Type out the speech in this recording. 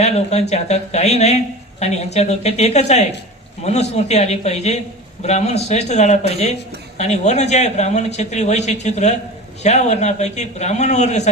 या लोकांच्या हातात काही नाही आणि ह्यांच्या डोक्यात एकच आहे, मनुस्मृती आली पाहिजे, ब्राह्मण श्रेष्ठ झाला पाहिजे. आणि वर्ण जे आहे ब्राह्मण, क्षत्रिय, वैश्य, शूद्र, ह्या वर्णापैकी ब्राह्मण वर्ग.